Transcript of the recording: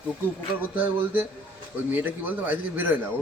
ওকে উপকার করতে হবে বলতে ওই মেয়েটা কি বলতো বাড়ি থেকে বেরোয় না। ও।